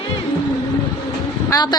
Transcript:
আতা।